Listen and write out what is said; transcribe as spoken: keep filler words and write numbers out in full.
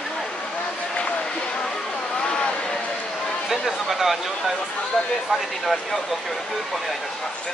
前列の方は上体を少しだけ下げていただくようご協力お願いいたします。